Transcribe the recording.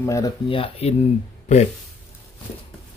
Mereknya Inbek.